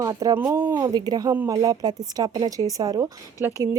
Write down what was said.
మాత్రము విగ్రహం మళ్ళా ప్రతిష్టాపన చేశారు. ఇట్లా కింది.